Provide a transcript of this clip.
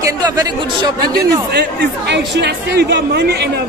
Can do a very good shopping, you know. Is I should have saved that money and I've